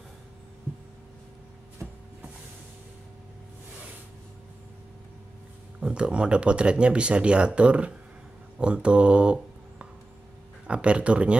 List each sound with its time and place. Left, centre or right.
5.8 s speech: centre